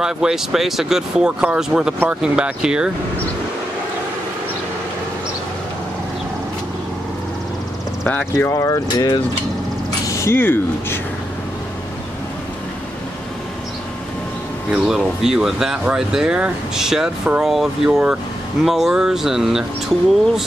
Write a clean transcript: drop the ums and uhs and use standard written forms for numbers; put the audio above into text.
Driveway space, a good 4 cars worth of parking back here. Backyard is huge. Get a little view of that right there. Shed for all of your mowers and tools.